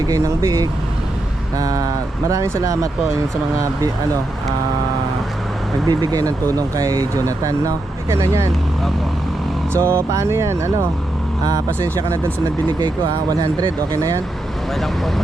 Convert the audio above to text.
Nagbibigay ng biik. Maraming salamat po yung sa mga nagbibigay ng tulong kay Jonathan, no? Okay ka na yan. Opo. So paano yan? Ano? Pasensya ka na dun sa nabinigay ko ha. 100, okay na yan? Okay lang po.